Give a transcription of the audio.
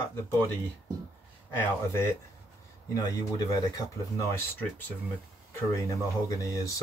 Cut the body out of it, you know, you would have had a couple of nice strips of Korina mahogany as